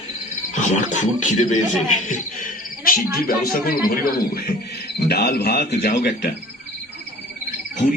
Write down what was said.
আমার খুব খিদে পেয়েছে, শিগগির ব্যবস্থা করুন হরিবাবু, ডাল ভাত যা হোক একটা। হরি।